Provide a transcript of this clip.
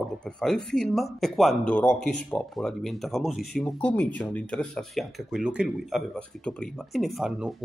Per fare il film, e quando Rocky spopola, diventa famosissimo, cominciano ad interessarsi anche a quello che lui aveva scritto prima e ne fanno